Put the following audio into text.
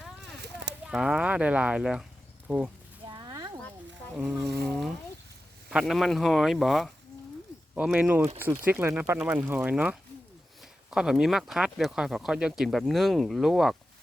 ป้าได้หลายแล้วผู้ ผัดน้ำมันหอยบ่ โอ้เมนูสุดซิกเลยนะผัดน้ำมันหอยเนาะ ค่อยผมมีมักพัดเดี๋ยวค่อยผมค่อยจะกินแบบนึ่งลวก